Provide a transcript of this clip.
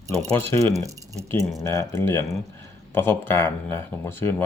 หลวงพ่อชื่นมีกิ่งนะฮะเป็นเหรียญประสบการณ์นะหลวงพ่อชื่น